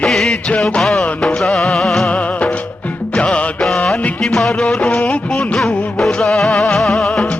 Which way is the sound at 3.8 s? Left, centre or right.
Left.